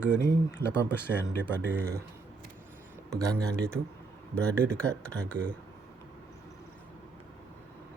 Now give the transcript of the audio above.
Ni 8% daripada pegangan dia tu berada dekat tenaga.